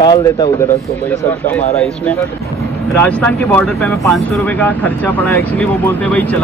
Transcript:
डाल देता उधर, तो भाई सबका हमारा इसमें राजस्थान के बॉर्डर पे हमें 500 रुपये का खर्चा पड़ा। एक्चुअली वो बोलते हैं भाई चला।